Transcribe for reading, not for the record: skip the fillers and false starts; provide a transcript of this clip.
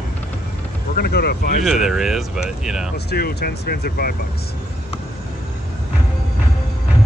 We're gonna go to 5. Usually there is, but you know. Let's do 10 spins at $5.